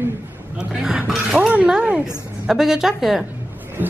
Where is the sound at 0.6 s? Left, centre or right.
Centre.